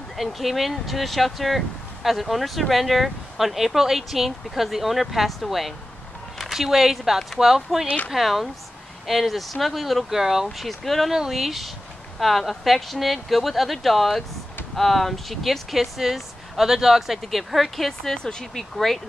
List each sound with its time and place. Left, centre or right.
0.2 s speech: centre
10.7 s speech: centre
11.1 s speech: centre